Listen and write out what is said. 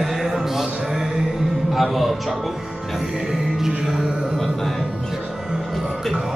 I will Chocobo. Yeah. With my share.